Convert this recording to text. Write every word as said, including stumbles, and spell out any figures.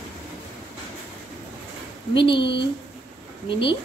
Mini, mini.